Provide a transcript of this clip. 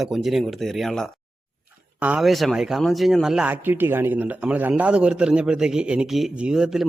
കൊഞ്ചിനെയും കൊടുത്ത് എറിയാനുള്ള ആവേശമായി. കാരണം വെച്ച് കഴിഞ്ഞാൽ നല്ല ആക്ടിവിറ്റി കാണിക്കുന്നുണ്ട്. നമ്മൾ രണ്ടാമത് കൊരുത്തെറിഞ്ഞപ്പോഴത്തേക്ക് എനിക്ക് ജീവിതത്തിൽ